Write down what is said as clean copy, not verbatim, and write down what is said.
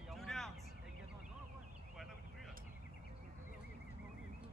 Two downs. Hey, you guys wanna go or what? Wait, I thought we did three last time.